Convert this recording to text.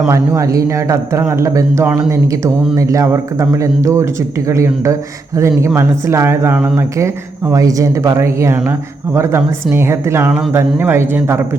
മനു അലീനായിട്ട് അത്ര നല്ല ബന്ധമാണെന്ന് എനിക്ക് തോന്നുന്നില്ല. അവർക്ക് തമ്മിൽ എന്തോ ഒരു ചുറ്റിക്കളിയുണ്ട്, അതെനിക്ക് മനസ്സിലായതാണെന്നൊക്കെ വൈജയന്തി പറയുകയാണ്. അവർ തമ്മിൽ സ്നേഹത്തിലാണെന്ന് തന്നെ വൈജയന്തി.